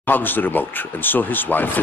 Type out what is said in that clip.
Hogs the remote, and so his wife.